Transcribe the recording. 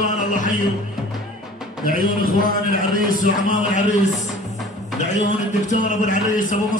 الله حيو، لعيون اخوان العريس وعمام العريس، لعيون الدكتور أبو العريس أبو.